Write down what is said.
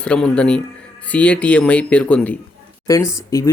అవసరం ఉందని సిఏటిఎంఐ పేర్కొంది. ఫ్రెండ్స్, ఈ.